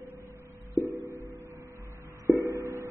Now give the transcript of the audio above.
(no speech)